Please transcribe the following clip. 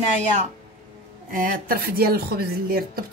هنايا الطرف ديال الخبز اللي رطبت.